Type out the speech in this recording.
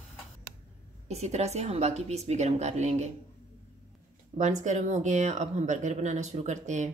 इसी तरह से हम बाकी पीस भी गर्म कर लेंगे। बंस गर्म हो गए हैं, अब हम बर्गर बनाना शुरू करते हैं।